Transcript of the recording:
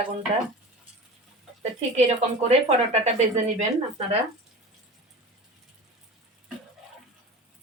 আগুনটা। তো ঠিক এরকম করে পরোটাটা ভেজে নেবেন আপনারা।